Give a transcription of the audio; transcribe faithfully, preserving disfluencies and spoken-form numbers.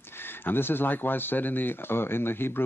And this is likewise said in the, uh, in the Hebrew.